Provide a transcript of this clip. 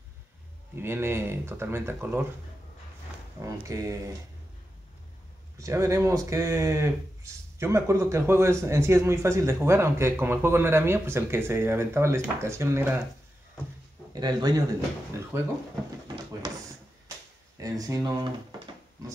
Y viene totalmente a color. Aunque pues ya veremos que... Yo me acuerdo que el juego en sí es muy fácil de jugar, aunque como el juego no era mío, pues el que se aventaba la explicación era el dueño del juego. Y pues en sí no.